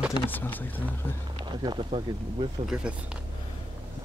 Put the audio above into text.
I think it smells like that. I got the fucking whiff of Griffith.